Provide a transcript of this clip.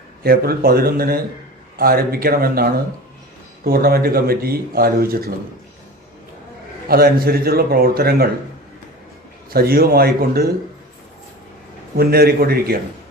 April 11-ന് ആരംഭിക്കണമെന്നാണ് tournament committee ആലോചിച്ചിട്ടുള്ളത്. അതനുസരിച്ചുള്ള പ്രവർത്തനങ്ങൾ സജീവമായിക്കൊണ്ട് മുന്നേറിക്കൊണ്ടിരിക്കുകയാണ്.